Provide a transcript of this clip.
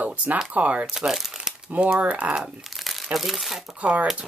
Not cards, but more of these type of cards.